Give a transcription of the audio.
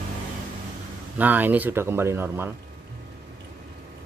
Nah, ini sudah kembali normal.